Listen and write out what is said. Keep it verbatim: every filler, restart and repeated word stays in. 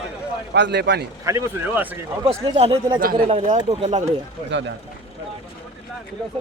पाजलंय पाणी. खाली बसू दे हो, असं काही. बसले झाले, तिला चक्कर लागले, डोक्याला लागले. जाऊ द्या.